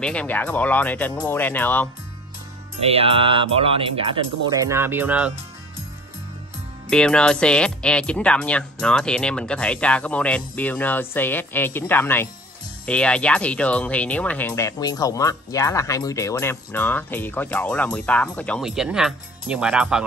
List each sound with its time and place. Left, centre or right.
0.0 s speech: centre
2.8 s speech: right; by 5.3 s centre
6.9 s speech: centre